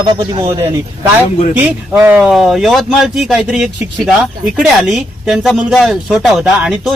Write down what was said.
सभापती महोदयांनी काय की यवतमाळची काहीतरी एक शिक्षिका इकडे आली, त्यांचा मुलगा छोटा होता आणि तो.